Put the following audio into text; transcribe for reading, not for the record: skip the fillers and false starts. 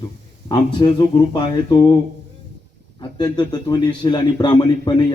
आमचा जो ग्रुप आहे तो अत्यंत तत्वनिष्ठील आणि प्रामाणिकपणे.